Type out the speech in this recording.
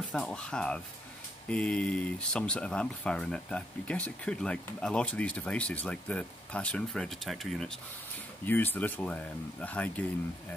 If that'll have some sort of amplifier in it, I guess it could, like a lot of these devices, like the Passerinfrared detector units, use the little high gain